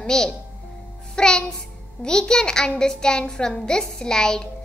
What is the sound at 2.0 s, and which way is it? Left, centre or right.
A child's voice, centre.